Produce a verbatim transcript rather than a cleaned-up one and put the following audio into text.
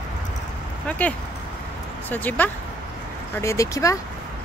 Okay, show ଯିବା ଆଉ ଟିକେ ଦେଖିବା।